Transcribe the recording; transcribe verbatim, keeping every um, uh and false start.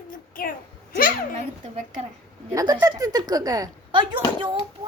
சரி, நகர்த்து வைக்கிறேன். நகர்த்துக்குங்க. ஐயோ ஐயோ.